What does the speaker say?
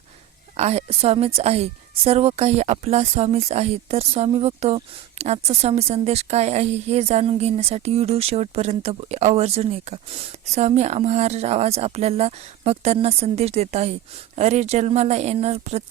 आहे, स्वामीच आहे. सर्व काही आपला स्वामीच आहे. तर स्वामी भक्त, आजचा स्वामी संदेश काय आहे हे जाणून घेण्यासाठी व्हिडिओ शेवटपर्यंत आवर्जून ऐका. स्वामी महाराज आज आपल्याला भक्तांना संदेश देत आहे. अरे, जन्माला येणार.